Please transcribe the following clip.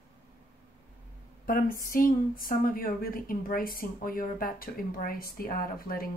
But I'm seeing some of you are really embracing, or you're about to embrace the art of letting